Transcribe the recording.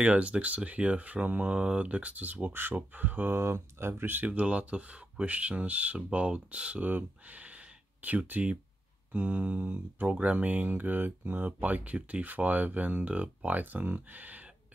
Hey guys, Dexter here from Dexter's Workshop. I've received a lot of questions about Qt programming, PyQt5 and Python.